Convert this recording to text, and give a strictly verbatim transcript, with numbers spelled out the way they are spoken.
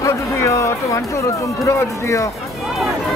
주세요. 좀 안쪽으로 좀 들어가 주세요.